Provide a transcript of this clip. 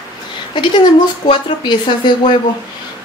Aquí tenemos 4 piezas de huevo.